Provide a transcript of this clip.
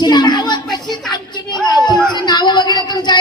नावं तशीच आमची बी नावं. तुमची नावं वगैरे तुमच्या.